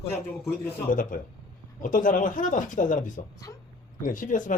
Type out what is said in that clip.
안 좋은 거 보여드렸죠? 몇 아파요? 어떤 사람은 하나도 안 아프다는 사람도 있어. 3? 그러니까 12S.